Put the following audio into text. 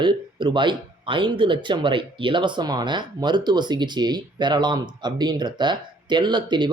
ரூபாய் 5 லட்சம் வரை இலவசமான மருத்துவ சிகிச்சையை பெறலாம் அப்படின்றத தெள்ள தெளிவாக.